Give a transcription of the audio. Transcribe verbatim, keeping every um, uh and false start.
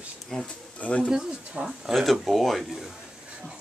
I like the This is tough. I like the bow idea.